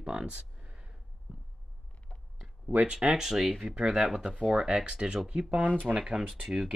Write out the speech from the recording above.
Coupons. Which actually, if you pair that with the 4x digital coupons when it comes to